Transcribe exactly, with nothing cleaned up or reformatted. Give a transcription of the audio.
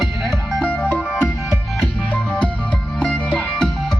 จะได้ล่ะ